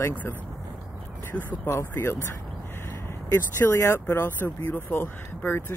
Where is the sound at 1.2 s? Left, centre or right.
Left.